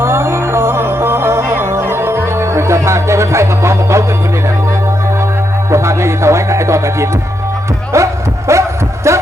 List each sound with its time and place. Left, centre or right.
0.0 s music: right
5.7 s music: right
7.9 s a sound: right